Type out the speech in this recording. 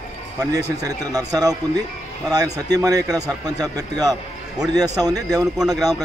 పనిచేసిన చరిత్ర నరసరావుకు ఉంది. మరి ఆయన సతీమణి ఇక్కడ సర్పంచ్ అభ్యర్థిగా పోటీ చేస్తూ ఉంది. దేవనకొండ గ్రామ.